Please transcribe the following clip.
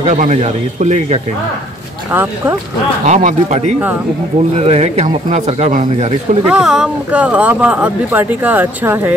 सरकार बनाने जा रही है, इसको लेकर क्या कहेंगे? आपका आम आदमी पार्टी बोल रहे हैं कि हम अपना सरकार बनाने जा रहे हैं, इसको लेकर? हाँ, आम आदमी पार्टी का अच्छा है।